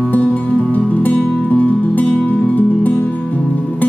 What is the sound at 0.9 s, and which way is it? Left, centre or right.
Music, left.